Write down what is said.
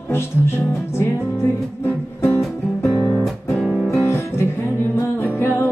Что же, где ты? Дыхание молока.